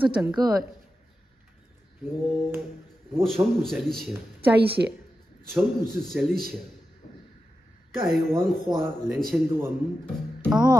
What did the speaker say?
这整个我全部这里钱加一起，全部是这里钱，盖完花2000多万。哦。